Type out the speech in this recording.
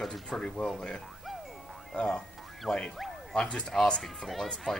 I did pretty well there. Oh, wait. I'm just asking for the Let's Play.